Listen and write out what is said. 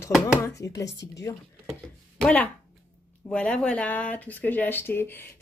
Autrement, hein, c'est du plastique dur. Voilà. Voilà, voilà, tout ce que j'ai acheté.